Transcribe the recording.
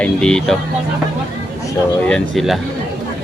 Dito. So, yan sila.